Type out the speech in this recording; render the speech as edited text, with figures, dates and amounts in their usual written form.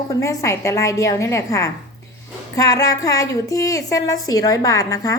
คุณแม่ใส่แต่ลายเดียวนี่แหละค่ะ ค่ะราคาอยู่ที่เส้นละ 400 บาทนะคะ